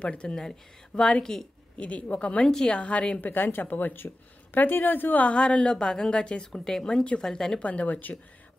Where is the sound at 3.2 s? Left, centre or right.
Left.